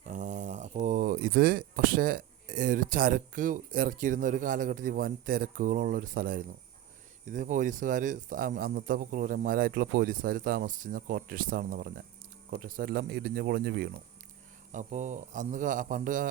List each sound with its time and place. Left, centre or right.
0.1 s a man's voice: right
14.7 s a man's voice: right